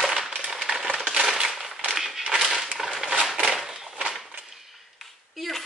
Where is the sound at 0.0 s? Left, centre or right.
Centre.